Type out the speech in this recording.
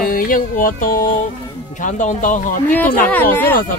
Yeej ua tau ntshav ntau ntau ho tib tug nas kos xwb los.